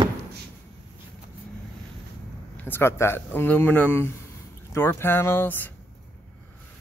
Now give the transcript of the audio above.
It's got that aluminum door panels.